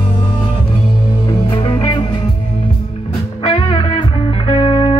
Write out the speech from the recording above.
(no speech)